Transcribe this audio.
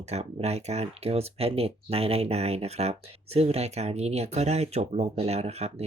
กับรายการ Girls Planet 999 นะครับ ซึ่งรายการนี้เนี่ยก็ได้จบลงไปแล้วนะครับใน